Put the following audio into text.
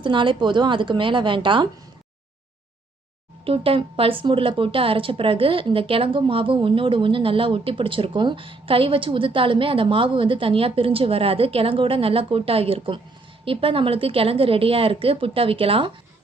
சுற்றினாலே போதும், அதுக்கு மேலே வேண்டாம். 2 டைம் பல்ஸ் மூடில் போட்டு அரைச்ச பிறகு இந்த கிழங்கும் மாவும் ஒன்றோடு ஒன்று நல்லா ஒட்டி பிடிச்சிருக்கும். கை வச்சு உதுத்தாலுமே அந்த மாவு வந்து தனியாக பிரிஞ்சு வராது, கிழங்கோட நல்லா கூட்டாகி இருக்கும். இப்போ நம்மளுக்கு கிழங்கு ரெடியாக இருக்குது, புட்டா வைக்கலாம்.